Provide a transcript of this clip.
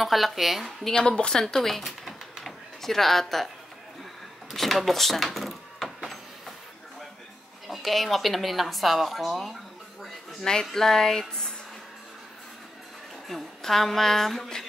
Kalaki. Hindi nga mabuksan to eh. Sira ata. Hindi siya mabuksan. Okay, mga pinamili ng asawa ko. Night lights. Yung kama.